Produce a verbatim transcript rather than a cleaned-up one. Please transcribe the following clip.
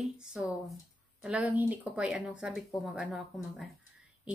So, talagang hindi ko pa, ano, sabi ko mag-ano ako, mag,